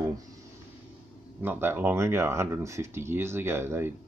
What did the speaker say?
Not that long ago, 150 years ago, they